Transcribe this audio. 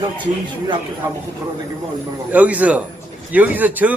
점심이나 학교 다 먹고 돌아다니면 얼마나 여기서.